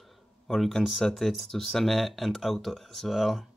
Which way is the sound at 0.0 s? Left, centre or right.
Centre.